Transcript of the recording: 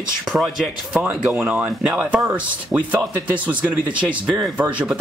Project font going on. Now, at first, we thought that this was going to be the Chase variant version, but